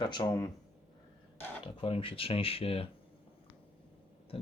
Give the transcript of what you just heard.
Skaczą. To akwarium się trzęsie.